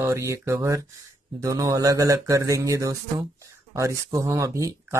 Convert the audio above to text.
और ये कवर दोनों अलग अलग कर देंगे दोस्तों, और इसको हम अभी।